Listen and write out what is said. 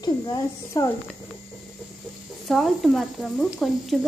కొంచెంగా సాల్ట్ మాత్రము కొంచెంగా.